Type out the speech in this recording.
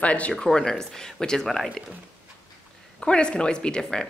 Fudge your corners, which is what I do. Corners can always be different.